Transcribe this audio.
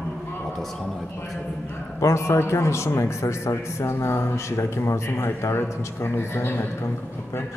պատասխանը այդ հարցադրումներին։ Պարոն Սահակյան, հիշում ենք, Սերժ Սարգսյանը Շիրակի մարզում հայտարարեց, ինչքան ուզեն, այդքան կխփեմ։